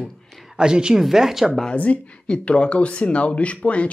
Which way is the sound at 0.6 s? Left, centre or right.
Centre.